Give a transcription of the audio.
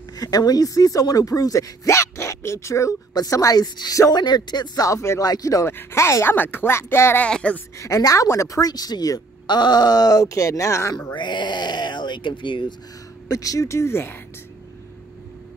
And when you see someone who proves it, that can't be true, but somebody's showing their tits off and like, you know, hey, I'm going to clap that ass, and now I want to preach to you. Okay, now I'm really confused. But you do that.